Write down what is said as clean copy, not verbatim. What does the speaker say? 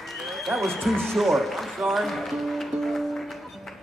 That was too short. I'm sorry.